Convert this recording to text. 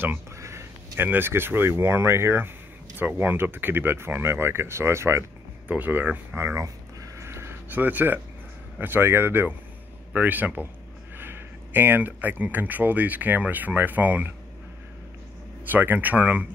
And this gets really warm right here, so it warms up the kitty bed for me. I like it, so that's why those are there. I don't know. So that's it. That's all you got to do. Very simple. And I can control these cameras from my phone, so I can turn them.